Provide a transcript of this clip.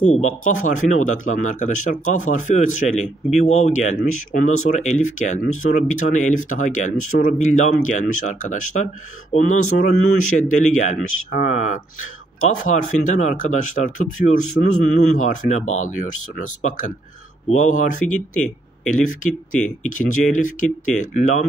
Bak kaf harfine odaklanın arkadaşlar. Kaf harfi ötreli. Bir vav gelmiş. Ondan sonra elif gelmiş. Sonra bir tane elif daha gelmiş. Sonra bir lam gelmiş arkadaşlar. Ondan sonra nun şeddeli gelmiş. Ha. Kaf harfinden arkadaşlar tutuyorsunuz, nun harfine bağlıyorsunuz. Bakın vav harfi gitti. Elif gitti. İkinci elif gitti. Lam.